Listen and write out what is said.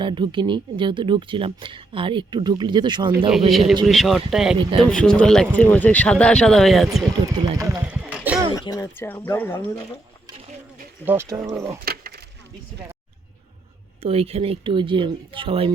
ঢুকিনি, যেহেতু ঢুকছিলাম আর একটু ঢুকলে যেহেতু সন্ধ্যা হয়ে শিলিগুড়ি শহরটা একদম সুন্দর লাগছে, মনে হচ্ছে সাদা সাদা হয়ে আছে। একটু লাগে। এখানে হচ্ছে আমরা 10 টাকা করে দাও। তো এখানে একটু ওই যে সবাই।